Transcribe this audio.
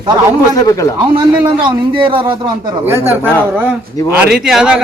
ಅನುಭವಿಸ್ಲೇಬೇಕಲ್ಲ. ಅವ್ನು ಅನ್ಲಿಲ್ಲ ಅಂದ್ರೆ ಅವ್ನ ಹಿಂದೆ ಇರೋರಾದ್ರು ಅಂತಾರಲ್ಲ. ಹೇಳ್ತಾರೆ ಸರ್ ಅವರು. ನೀವು ಆ ರೀತಿ ಆದಾಗ.